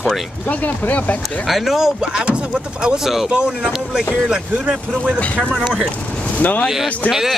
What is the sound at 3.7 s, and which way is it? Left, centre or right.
Speech, centre.